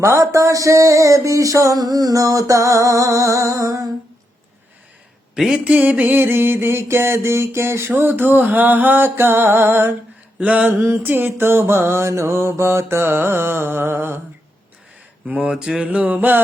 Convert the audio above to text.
বাতাসে বিষণ্ণতা। পৃথিবীর দিকে দিকে শুধু হাহাকার, লাঞ্ছিত মানবতা। মজলুমা।